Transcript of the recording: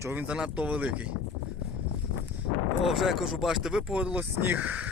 Він занадто великий. О, вже я кажу, бачите, випогодило сніг.